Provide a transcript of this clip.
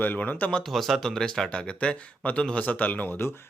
ಇಲ್ವೋ ಅಂತ ಮತ್ತೆ ಹೊಸ ತೊಂದರೆ ಸ್ಟಾರ್ಟ್ ಆಗುತ್ತೆ, ಮತ್ತೊಂದು ಹೊಸ ತಲೆನೋವು ಅದು.